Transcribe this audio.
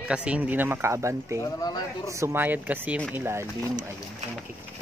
Kasi hindi na makaabante. Sumayad kasi yung ilalim. Ayun, kung makikita.